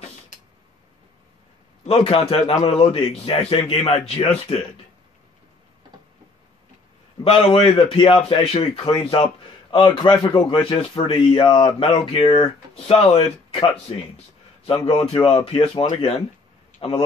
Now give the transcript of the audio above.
Load content, and I'm going to load the exact same game I just did. And by the way, the POPS actually cleans up graphical glitches for the Metal Gear Solid cutscenes. So I'm going to PS1 again. I'm going to